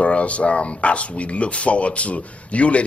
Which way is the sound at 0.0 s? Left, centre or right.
Left.